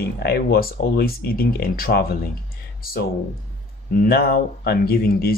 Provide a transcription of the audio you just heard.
I was always eating and traveling. So now I'm giving this.